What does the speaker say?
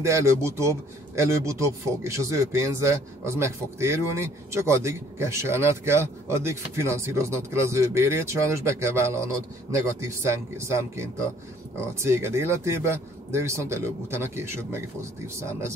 De előbb-utóbb fog, és az ő pénze az meg fog térülni, csak addig cashelned kell, addig finanszíroznod kell az ő bérét, sajnos be kell vállalnod negatív számként a céged életébe, de viszont előbb-utána később meg egy pozitív szám lesz.